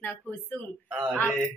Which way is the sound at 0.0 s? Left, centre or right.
Centre.